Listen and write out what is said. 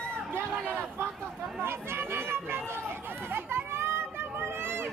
¡Llégale las patas, carnal!